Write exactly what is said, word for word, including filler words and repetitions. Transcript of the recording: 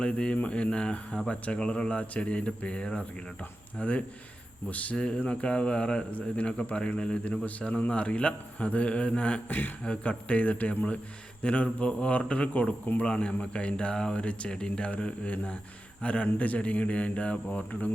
ഇത് ഈ പിന്നെ ആ പച്ച കളറുള്ള ആ ചെടി, അതിന്റെ പേരറിയില്ല കേട്ടോ. അത് ബുഷ് എന്നൊക്കെ വേറെ ഇതിനൊക്കെ പറയണല്ലോ, ഇതിന് ബുഷാണെന്ന് അറിയില്ല. അത് പിന്നെ കട്ട് ചെയ്തിട്ട് നമ്മൾ ഇതിനൊരു ഓർഡർ കൊടുക്കുമ്പോഴാണ് നമുക്ക് അതിന്റെ ആ ഒരു ചെടീന്റെ ആ ഒരു പിന്നെ ആ രണ്ട് ചെടിയും കൂടി അതിന്റെ ആ ബോർഡറും.